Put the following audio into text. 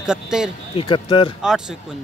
71 71 851।